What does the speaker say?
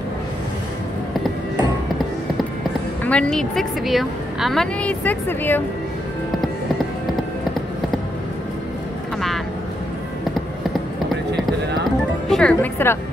I'm going to need 6 of you. I'm going to need 6 of you. Come on. Want me to change the denom? Sure, mix it up.